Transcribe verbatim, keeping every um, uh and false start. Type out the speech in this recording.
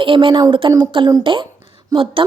ఏమైనా ఉడకని ముక్కలు ఉంటే మొత్తం.